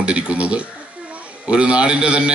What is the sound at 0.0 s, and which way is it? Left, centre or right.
Speech, right.